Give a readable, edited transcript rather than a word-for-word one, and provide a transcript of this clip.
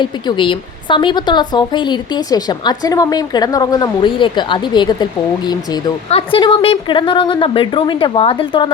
ഏൽപ്പിക്കുകയും സമീപത്തുള്ള സോഫയിൽ ഇരുത്തിയ ശേഷം അച്ഛനും അമ്മയും കിടന്നുറങ്ങുന്ന മുറിയിലേക്ക് അതിവേഗത്തിൽ പോവുകയും ചെയ്തു. അച്ഛനും അമ്മയും കിടന്നുറങ്ങുന്ന ബെഡ്റൂമിന്റെ വാതിൽ തുറന്ന